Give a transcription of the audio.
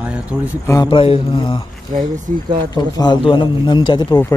हाँ यार थोड़ी सी हाँ प्राइवेसी का थोड़ा फालतू है ना, हम चाहते प्रॉपर्टी।